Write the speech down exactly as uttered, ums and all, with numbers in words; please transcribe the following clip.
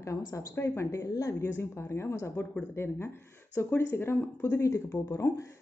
மறக்காமல் சப்ஸ்கிரைப் பண்ணிட்டு எல்லா வீடியோஸையும் பாருங்கள். உங்கள் சப்போர்ட் கொடுத்துட்டே இருங்க. ஸோ கூடிய சீக்கிரம் புது வீட்டுக்கு போக போகிறோம்.